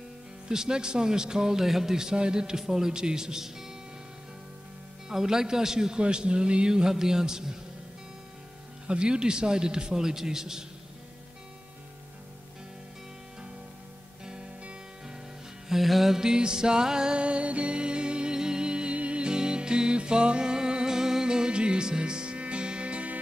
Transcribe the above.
This next song is called I Have Decided to Follow Jesus. I would like to ask you a question and only you have the answer. Have you decided to follow Jesus? I have decided to follow Jesus.